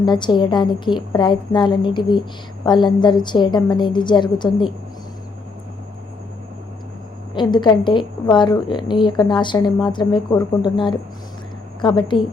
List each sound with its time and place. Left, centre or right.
0.0 s a woman's voice: centre
7.3 s a woman's voice: centre